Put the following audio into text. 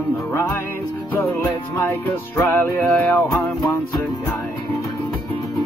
The rains, so let's make Australia our home once again.